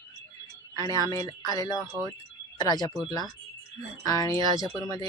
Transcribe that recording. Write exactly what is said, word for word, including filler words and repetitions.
आणि आम्ही आलेलो आहोत राजापूरला आणि राजापूरमध्ये.